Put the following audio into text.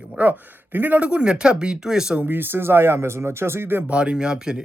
အဲ့တော့ဒီနေ့နောက်တစ်ခုနဲ့ထပ်ပြီးတွေ့ဆုံပြီးစဉ်းစားရမယ်ဆိုတော့ Chelsea အသင်းဘာတွေများဖြစ်နေ။